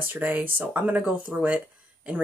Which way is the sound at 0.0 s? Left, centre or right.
Right.